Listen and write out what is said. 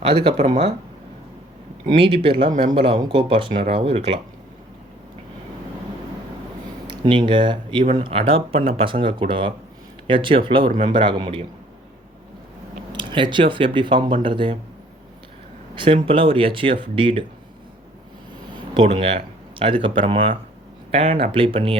அதுக்கப்புறமா மீதி பேர்லாம் மெம்பராகவும் கோபார்ட்னராகவும் இருக்கலாம். நீங்கள் ஈவன் அடாப்ட் பண்ண பசங்க கூட ஹெச்எஃப்ல ஒரு மெம்பர் ஆக முடியும். ஹெச்எஃப் எப்படி ஃபார்ம் பண்ணுறது? சிம்பிளாக ஒரு ஹெச்எஃப் டீடு போடுங்க. அதுக்கப்புறமா பேன் அப்ளை பண்ணி.